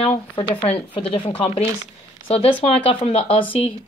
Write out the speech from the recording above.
For the different companies. So this one I got from the Ussy.